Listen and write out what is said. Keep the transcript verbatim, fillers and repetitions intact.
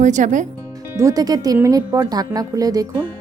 হয়ে যাবে। দু থেকে তিন মিনিট পর ঢাকনা খুলে দেখুন।